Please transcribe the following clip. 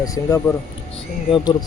Singapore. Singapore.